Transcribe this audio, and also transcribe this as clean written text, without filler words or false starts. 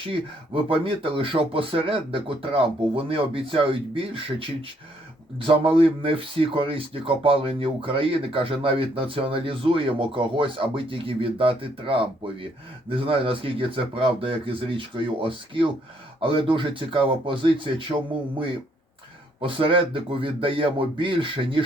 Ви помітили, що посереднику Трампу вони обіцяють більше, чи за малим не всі корисні копалини України, каже, навіть націоналізуємо когось, аби тільки віддати Трампові. Не знаю, наскільки це правда, як і з річкою Оскіл, але дуже цікава позиція, чому ми посереднику віддаємо більше, ніж